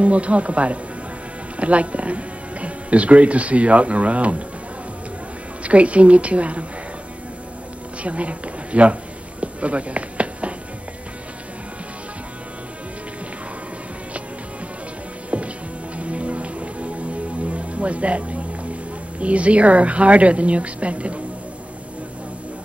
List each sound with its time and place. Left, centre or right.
0.0 s speech: right
5.6 s speech: right
8.0 s speech: right
9.4 s a sound: right
15.3 s music: right
19.1 s speech: right